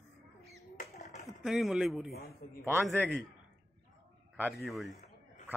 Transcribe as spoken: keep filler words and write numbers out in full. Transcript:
कितने की मिल रही बोरी? पाँच सौ की खाद की बोरी।